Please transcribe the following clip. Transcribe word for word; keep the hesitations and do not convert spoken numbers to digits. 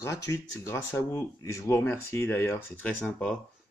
Gratuite grâce à vous. Je vous remercie d'ailleurs, c'est très sympa.